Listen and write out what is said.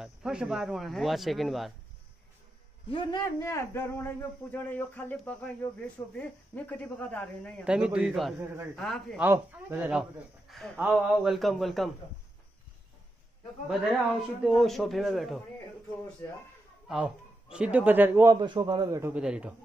First बार होना है। बुआ सेकंड बार। यो ना मैं डरोना यो पूजने यो खाली बगा यो भेसो बे मैं कति बगा दारू नहीं। तमी दुई बार। हाँ। आओ बदर आओ आओ आओ, welcome welcome. बदर आओ, सीधे वो सोफे में बैठो। आओ सीधे बदर, वो अब सोफा में बैठो बदर।